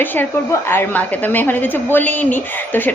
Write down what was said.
Share করবো। আর মাকে তো আমি এখনো কিছু বলিনি, তো সেটা।